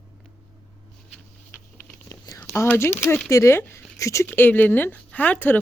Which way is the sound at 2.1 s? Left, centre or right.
Left.